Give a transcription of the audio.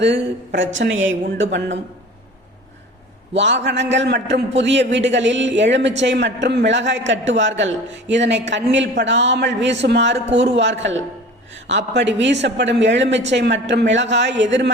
பிரச்சனையை உண்டு பண்ணும். வாகனங்கள் மற்றும் புதிய வீடுகளில் எலுமிச்சை மற்றும் மிளகாய் கட்டுவார்கள். இதனை கண்ணில் படாமல் வீசுமாறு கூறுவார்கள். அப்படி வீசப்படும் எலுமிச்சை மற்றும் மிளகாய்.